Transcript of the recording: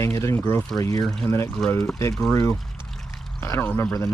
It didn't grow for a year, and then it grew. I don't remember the